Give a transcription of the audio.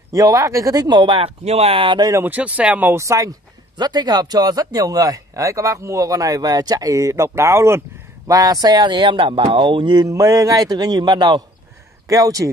Nhiều bác thì cứ thích màu bạc, nhưng mà đây là một chiếc xe màu xanh rất thích hợp cho rất nhiều người. Đấy, các bác mua con này về chạy độc đáo luôn. Và xe thì em đảm bảo nhìn mê ngay từ cái nhìn ban đầu. Keo chỉ.